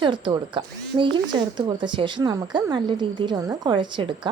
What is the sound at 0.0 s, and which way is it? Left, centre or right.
A woman's voice, centre.